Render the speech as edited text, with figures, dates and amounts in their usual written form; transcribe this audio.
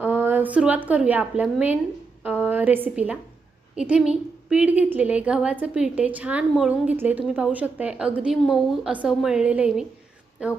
सुरुवात करूया आपल्या मेन रेसिपीला. इथे मी पीठ घेतलेलं आहे, गव्हाचं पीठ आहे, छान मळून घेतलं आहे. तुम्ही पाहू शकताय अगदी मऊ असं मळलेलं आहे मी.